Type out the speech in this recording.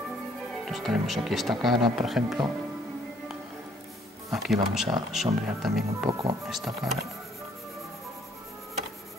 Entonces tenemos aquí esta cara, por ejemplo. Aquí vamos a sombrear también un poco esta cara.